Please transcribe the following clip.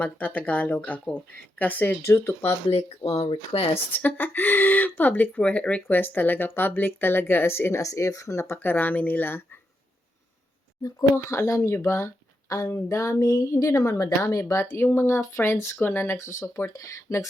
Magtatagalog ako. Kasi due to public request, public request talaga, public talaga as in as if napakarami nila. Naku, alam niyo ba, ang dami, hindi naman madami, but yung mga friends ko na nagsusupport,